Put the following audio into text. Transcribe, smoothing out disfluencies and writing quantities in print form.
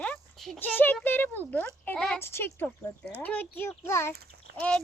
Çiçekleri bulduk. Eda çiçek topladı. Çocuklar.